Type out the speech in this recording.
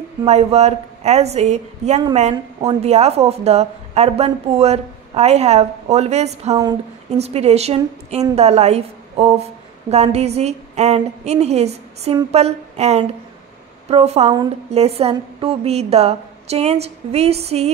My work as a young man on behalf of the urban poor, I have always found inspiration in the life of Gandhiji and in his simple and profound lesson to be the change we see.